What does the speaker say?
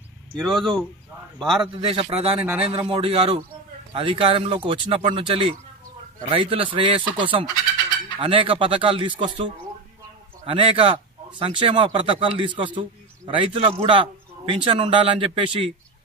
ఈరోజు భారతదేశ ప్రధాని నరేంద్ర మోడీ గారు అధికారంలోకి వచ్చినప్పటి నుంచి రైతుల శ్రేయస్సు కోసం అనేక పథకాలు తీసుకొస్తూ, అనేక సంక్షేమ పథకాలు తీసుకొస్తూ, రైతులకు కూడా పెన్షన్ ఉండాలని చెప్పేసి.